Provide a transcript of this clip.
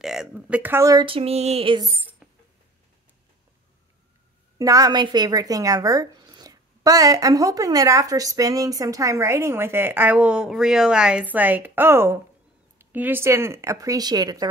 The color to me is not my favorite thing ever. But I'm hoping that after spending some time writing with it, I will realize, like, oh, you just didn't appreciate it the